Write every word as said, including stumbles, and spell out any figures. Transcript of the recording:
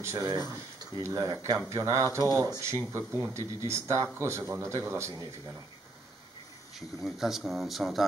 Vincere il campionato, cinque punti di distacco, secondo te cosa significano? Cinque punti di distacco non sono tanti.